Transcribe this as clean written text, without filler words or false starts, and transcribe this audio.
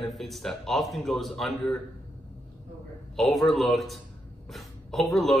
Benefits that often goes overlooked.